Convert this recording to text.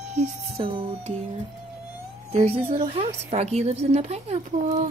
He's so dear. There's his little house. Froggie lives in the pineapple.